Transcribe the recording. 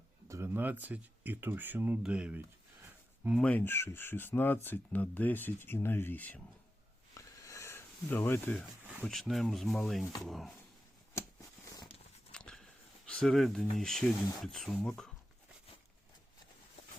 12 і товщину 9. Менший 16 на 10 і на 8. Давайте почнемо з маленького. Всередині ще один підсумок.